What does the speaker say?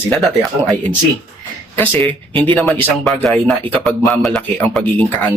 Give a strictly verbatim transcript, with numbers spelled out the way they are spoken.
Na dati akong I N C. Kasi hindi naman isang bagay na ikapagmamalaki ang pagiging kaanib.